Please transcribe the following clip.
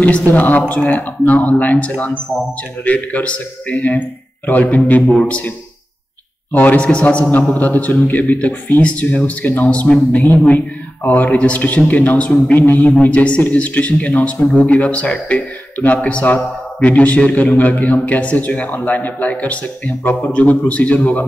इस तरह आप जो है अपना ऑनलाइन चालान फॉर्म जनरेट कर सकते हैं रावलपिंडी बोर्ड से। और इसके साथ साथ मैं आपको बताता चलूँ कि अभी तक फ़ीस जो है उसके अनाउंसमेंट नहीं हुई और रजिस्ट्रेशन के अनाउंसमेंट भी नहीं हुई। जैसे रजिस्ट्रेशन की अनाउंसमेंट होगी वेबसाइट पे तो मैं आपके साथ वीडियो शेयर करूंगा कि हम कैसे जो है ऑनलाइन अप्लाई कर सकते हैं, प्रॉपर जो भी प्रोसीजर होगा।